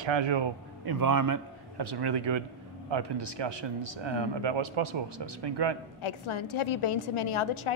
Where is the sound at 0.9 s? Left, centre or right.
Right.